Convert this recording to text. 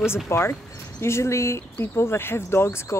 Was a park. Usually people that have dogs go